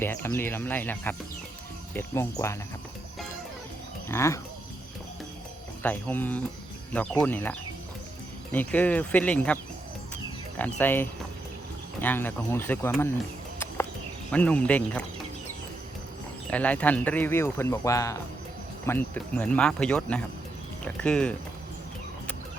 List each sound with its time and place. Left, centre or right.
0.0 s speech: centre
4.1 s speech: centre
5.8 s speech: centre
8.5 s speech: centre
10.6 s speech: centre
14.3 s speech: centre
16.5 s speech: centre